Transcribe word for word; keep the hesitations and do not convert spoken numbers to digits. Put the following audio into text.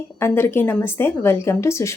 అందరికీ నమస్తే, welcome to Sushma.